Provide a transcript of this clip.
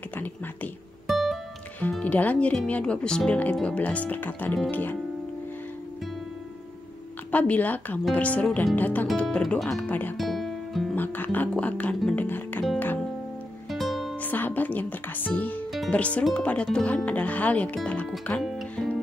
Kita nikmati. Di dalam Yeremia 29 ayat 12 berkata demikian. Apabila kamu berseru dan datang untuk berdoa kepadaku, maka aku akan mendengarkan kamu. Sahabat yang terkasih, berseru kepada Tuhan adalah hal yang kita lakukan.